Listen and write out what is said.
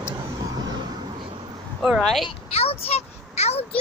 All right. I'll do.